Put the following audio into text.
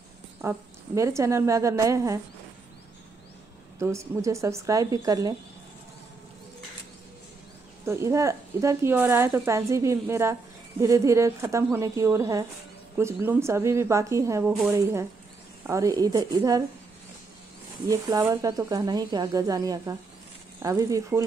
आप मेरे चैनल में अगर नए हैं तो मुझे सब्सक्राइब भी कर लें। तो इधर की ओर आए तो पैंजी भी मेरा धीरे धीरे ख़त्म होने की ओर है, कुछ ब्लूम्स अभी भी बाकी हैं, वो हो रही है। और इधर ये फ्लावर का तो कहना ही क्या, गजानिया का अभी भी फूल।